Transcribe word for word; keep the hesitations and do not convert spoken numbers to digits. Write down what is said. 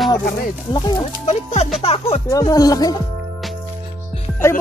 Naka-red. Ang laki ah. Baliktad, natakot. Kaya nga, ang laki. Ay,